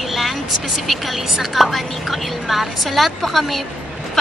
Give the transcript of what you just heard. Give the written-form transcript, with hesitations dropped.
Island, specifically sa Cavanico Il Mare. So lahat po kami